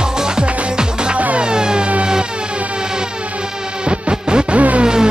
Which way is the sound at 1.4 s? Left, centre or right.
Right.